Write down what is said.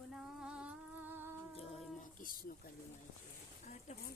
জয় মা কৃষ্ণ কালী মায়ের জয়। আর একটা বল।